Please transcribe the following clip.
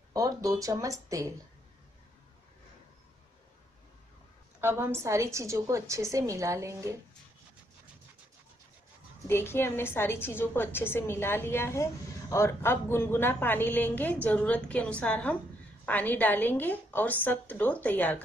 और 2 चम्मच तेल। अब हम सारी चीज़ों को अच्छे से मिला लेंगे। देखिए, हमने सारी चीज़ों को अच्छे से मिला लिया है और अब गुनगुना पानी लेंगे। ज़रूरत के अनुसार हम पानी डालेंगे और सख्त डो तैयार।